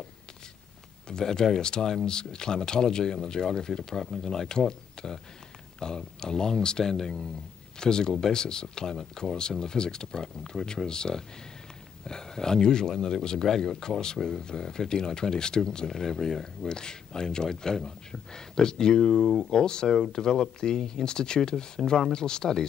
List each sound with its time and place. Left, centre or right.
1.0 s speech: left
6.8 s speech: centre
7.8 s speech: left
15.9 s speech: centre
16.6 s speech: left